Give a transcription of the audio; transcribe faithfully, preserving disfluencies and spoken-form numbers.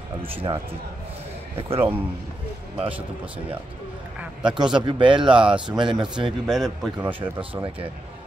Allucinati. E quello mi ha lasciato un po' segnato. La cosa più bella, secondo me le emozioni più belle, è poi conoscere persone che